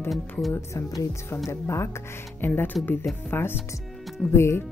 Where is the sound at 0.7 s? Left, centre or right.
Left.